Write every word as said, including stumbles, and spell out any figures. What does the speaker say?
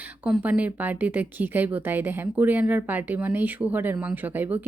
কোম্পানির পার্টিতে কি খাইবো তাই দেখেন। কোরিয়ানরার পার্টি মানেই শুহরের মাংস খাইবো।